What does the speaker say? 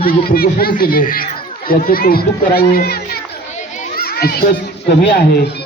जे प्रदर्शन केले त्याचं कौतुक करावं इतकंच कमी आहे.